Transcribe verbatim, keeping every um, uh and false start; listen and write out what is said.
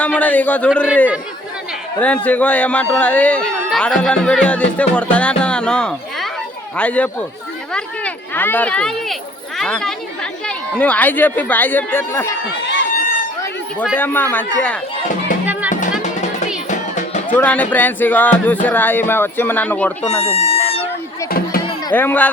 ఏమున్నది ఇగో చూడుర్రి ఫ్రెండ్స్, ఇగో ఏమంటున్నది, ఆడవాళ్ళని వీడియో తీస్తే కొడతానే అంట నన్ను. హాయ్ చెప్పు. ఎవరికి? అందరికి. నువ్వు హాయ్ చెప్పి బాయ్ చెప్తే ఎట్లా? బొడ్డమ్మ మంచిగా చూడండి ఫ్రెండ్స్, ఇగో చూసిరా, ఈమె వచ్చి నన్ను కొడుతున్నది. ఏం కాదు.